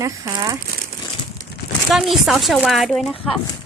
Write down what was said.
นะคะ ก็มีซอฟชวาด้วยนะคะ